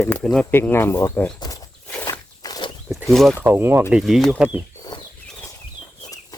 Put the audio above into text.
นี่เพิ่นว่าเป่งน้ำออกก็ถือว่าเขางอกได้ดีอยู่ครับนี่